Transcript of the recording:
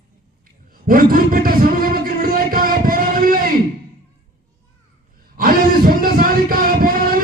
ஒரு குறிப்பிட்ட சமூக மக்கள் விடுதலைக்காக போராடவில்லை, அல்லது சொந்த சாதிக்காக போராடவில்லை.